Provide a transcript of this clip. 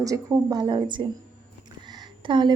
বলছে খুব ভালো হয়েছে। তাহলে।